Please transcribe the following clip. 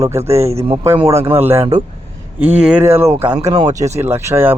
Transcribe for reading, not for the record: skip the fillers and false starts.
వెళ్తే ఇది 33 అంకణాల ల్యాండ్. ఈ ఏరియాలో ఒక అంకణం వచ్చేసి 1,50,000.